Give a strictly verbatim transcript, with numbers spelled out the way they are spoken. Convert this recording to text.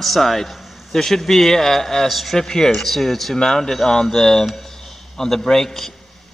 Side, there should be a, a strip here to, to mount it on the on the brake.